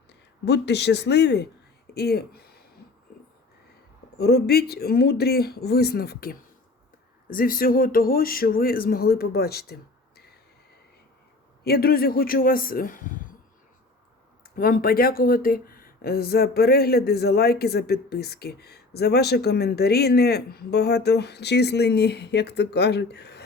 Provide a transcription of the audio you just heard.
Будьте щасливі і робіть мудрі висновки зі всього того, що ви змогли побачити. Я, друзі, хочу вам подякувати за перегляди, за лайки, за підписки, за ваші коментарі небагаточисленні, як то кажуть.